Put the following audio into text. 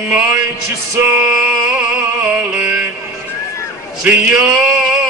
Maicii sale și ea.